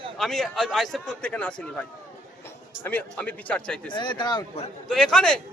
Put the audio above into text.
আমি আইএসএফ করতে এখানে আসিনি ভাই, আমি বিচার চাইতেছি। তো এখানে।